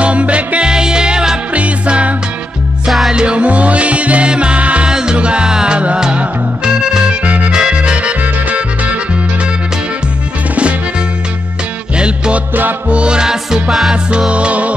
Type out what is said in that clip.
Hombre que lleva prisa salió muy de madrugada. El potro apura su paso.